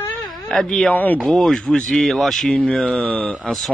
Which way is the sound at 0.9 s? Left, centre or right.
Left.